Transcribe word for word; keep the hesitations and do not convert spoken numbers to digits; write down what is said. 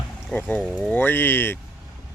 โอ้โห